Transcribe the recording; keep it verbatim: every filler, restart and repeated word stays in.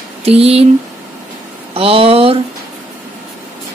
तीन और।